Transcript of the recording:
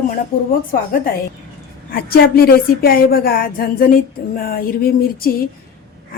मनपूर्वक स्वागत आहे. आजची आपली रेसिपी आहे बघा, झणझणीत हिरवी मिरची.